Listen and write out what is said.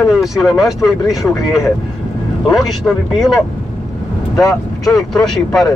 Siromaštvo i brišu grijehe. Logično bi bilo da čovjek troši pare.